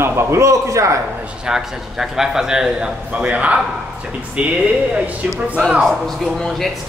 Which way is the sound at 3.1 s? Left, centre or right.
Right.